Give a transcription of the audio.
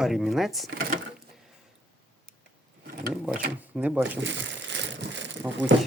Ремінець. Не бачу, не бачу. Мабуть,